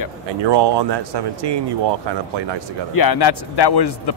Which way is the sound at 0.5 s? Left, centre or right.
Right.